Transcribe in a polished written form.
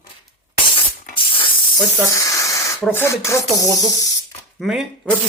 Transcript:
Ось так. Проходить просто воздух. Ми випускаємо.